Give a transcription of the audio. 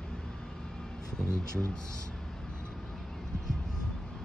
Front entrance.